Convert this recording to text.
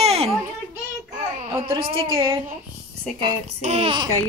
Otro sticker. Se cayó.